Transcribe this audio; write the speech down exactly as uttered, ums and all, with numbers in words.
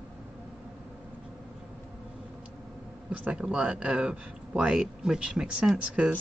Looks like a lot of white, which makes sense 'cause